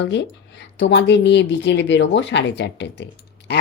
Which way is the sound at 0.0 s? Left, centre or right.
Left.